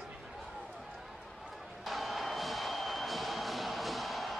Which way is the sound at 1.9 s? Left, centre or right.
Centre.